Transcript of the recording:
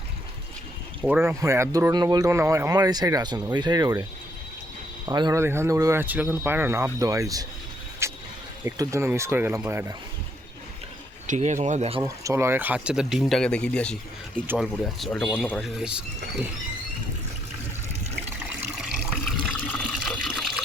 ওড়ে না, এত দূর ওড়ে না বলতে মানে আমার এই সাইডে আসে না, ওই সাইডে ওড়ে। আজ হঠাৎ এখান থেকে উড়ে বেড়াচ্ছিলো, কিন্তু পায়রা নাপ দেওয়া আইজ একটুর জন্য মিস করে গেলাম পায়রাটা। ঠিক আছে, তোমাদের দেখাবো, চলো আগে খাচ্ছে তো ডিমটাকে দেখিয়ে দিয়ে আসি। এই জল পড়ে যাচ্ছে, জলটা বন্ধ করা।